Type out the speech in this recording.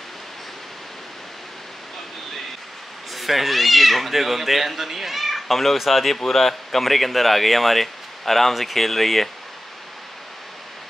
Friends देखिए घूमते घूमते हम लोग के साथ ये पूरा कमरे के अंदर आ गई हमारे, आराम से खेल रही है।